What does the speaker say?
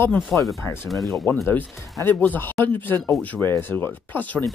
Carbon fibre packs, and we only got one of those, and it was 100% ultra rare, so we got plus 20%